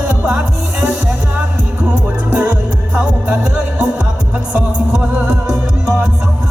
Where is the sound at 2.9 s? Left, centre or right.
Centre.